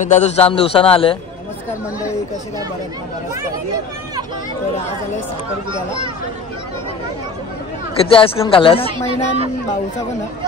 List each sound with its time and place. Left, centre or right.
0.1 s a man's voice: centre
8.0 s a man's voice: centre
8.9 s speech: centre